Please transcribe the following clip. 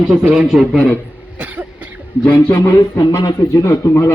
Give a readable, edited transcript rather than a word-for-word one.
सगळ्यांचे उद्धारक, ज्यांच्यामुळे सन्मानाचे जिनं तुम्हाला.